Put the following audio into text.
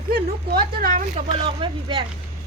ขึ้นหนูกดจะลามันกับบล็อกไหมพี่แบงค์